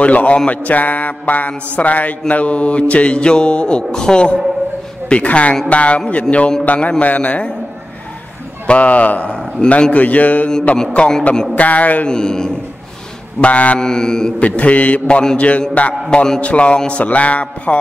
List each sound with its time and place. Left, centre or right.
0.0 s mantra: left
0.7 s a sound: left
1.5 s mantra: left
8.6 s mantra: left
11.5 s a sound: left
12.1 s mantra: centre
13.4 s mantra: left
13.7 s mantra: centre
14.4 s mantra: left